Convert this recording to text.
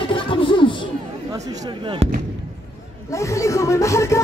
رقم 2. الله يخليكم المحرك.